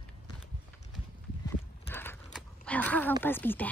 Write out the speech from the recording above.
Well, hello, Busby's back.